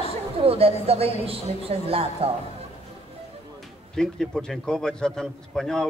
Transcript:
Naszym trudem zdobyliśmy przez lato. Pięknie podziękować za ten wspaniały.